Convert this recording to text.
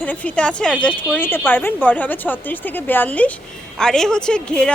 এখানে ফিতা আছে, অ্যাডজাস্ট করে নিতে পারবেন। বডি হবে 36 থেকে 42। আর এই হচ্ছে ঘেরা।